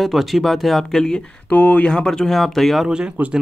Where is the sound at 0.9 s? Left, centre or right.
Centre.